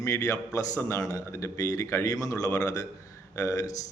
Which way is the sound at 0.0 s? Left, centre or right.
Left.